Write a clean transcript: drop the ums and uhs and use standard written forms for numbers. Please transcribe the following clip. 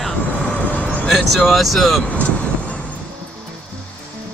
That's awesome.